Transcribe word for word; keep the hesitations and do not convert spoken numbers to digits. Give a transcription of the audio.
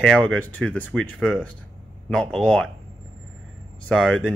Power goes to the switch first, not the light. So then